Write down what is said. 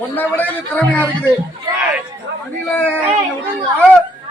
உன்னை விட இது திறமையா இருக்குது. மணியில.